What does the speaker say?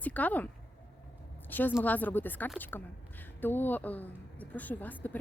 Цікаво, що я змогла зробити з карточками, то запрошую вас до.